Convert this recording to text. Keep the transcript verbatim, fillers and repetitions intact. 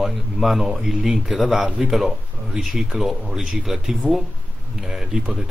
In mano il link da darvi, però Riciclo o Ricicla tivù, eh, lì potete.